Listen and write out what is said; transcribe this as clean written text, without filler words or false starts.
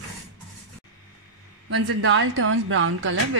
Once the dal turns brown color, we